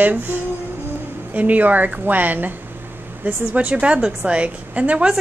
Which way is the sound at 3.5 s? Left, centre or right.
Right.